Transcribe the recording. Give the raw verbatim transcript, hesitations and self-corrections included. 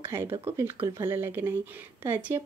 ଖାଇବାକୁ ବିଲକୁଲ ଭଲ ଲାଗେ ନାହିଁ। ତ ଆଜି।